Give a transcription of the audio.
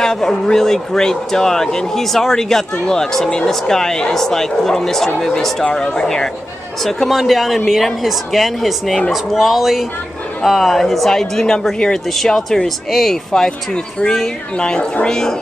Have a really great dog, and he's already got the looks. I mean, this guy is like little Mr. Movie Star over here. So come on down and meet him. Again, his name is Wally. His ID number here at the shelter is A52393.